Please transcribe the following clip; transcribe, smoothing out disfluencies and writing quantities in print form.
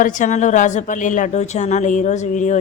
Channel Rajapalli laddu channel. ఈరోజు video.